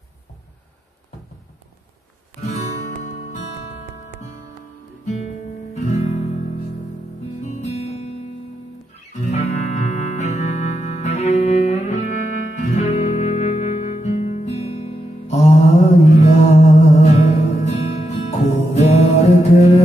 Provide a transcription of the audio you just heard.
愛が壊れて。